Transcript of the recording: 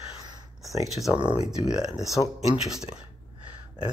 Snakes just don't normally do that, and they're so interesting.